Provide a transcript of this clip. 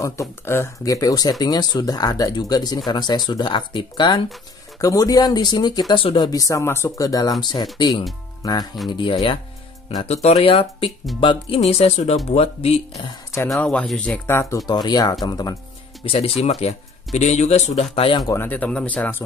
Untuk GPU settingnya sudah ada juga di sini karena saya sudah aktifkan. Kemudian di sini kita sudah bisa masuk ke dalam setting. Nah, ini dia ya. Nah, tutorial pick bug ini saya sudah buat di channel Wahyu Zekta Tutorial, teman-teman. Bisa disimak ya. Videonya juga sudah tayang kok. Nanti teman-teman bisa langsung